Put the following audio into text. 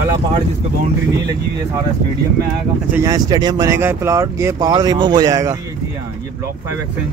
काला पहाड़ जिस पे बाउंड्री नहीं लगी हुई है, सारा स्टेडियम में आएगा। अच्छा, यहाँ स्टेडियम बनेगा, प्लाट ये पहाड़ रिमूव हो जाएगा। जी हाँ, ये ब्लॉक 5 एक्सटेंशन।